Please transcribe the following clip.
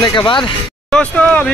के बाद दोस्तों अभी।